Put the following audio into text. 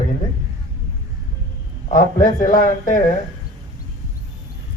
జరిగింది. ఆ ప్లేస్ ఎలా అంటే.